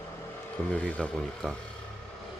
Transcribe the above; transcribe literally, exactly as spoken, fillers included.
금요일이다 보니까.